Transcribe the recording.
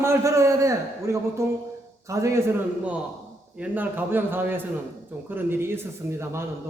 말 들어야 돼. 우리가 보통 가정에서는 뭐 옛날 가부장 사회에서는 좀 그런 일이 있었습니다만은.